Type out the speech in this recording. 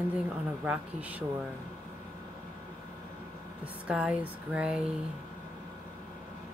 Standing on a rocky shore. The sky is gray.